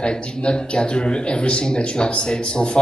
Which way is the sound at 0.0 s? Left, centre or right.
Left.